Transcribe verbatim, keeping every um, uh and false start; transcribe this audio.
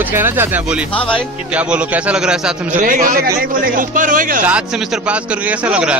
कुछ कहना चाहते हैं? बोलिए। हाँ भाई। क्या बोलो, कैसा लग रहा है सात सेमेस्टर पास करके? नहीं बोलेगा। ऊपर होएगा। सात सेमेस्टर पास करके कैसा लग रहा है?